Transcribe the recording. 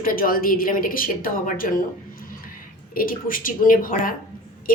জল দিয়ে দিলাম এটাকে সেদ্ধ হওয়ার জন্য। এটি পুষ্টিগুণে ভরা।